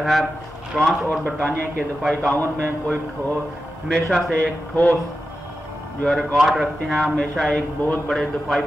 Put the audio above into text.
है। फ्रांस और बरतानिया के दिफाई तआवुन में कोई हमेशा से एक ठोस जो है रिकॉर्ड रखते हैं, हमेशा एक बहुत बड़े दिफाई।